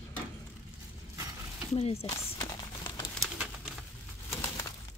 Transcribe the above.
What is this?